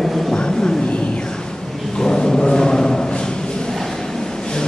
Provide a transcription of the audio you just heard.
Mamma mia.